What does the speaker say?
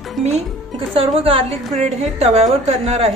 मी सर्व garlic bread हे तव्यावर करणार आहे.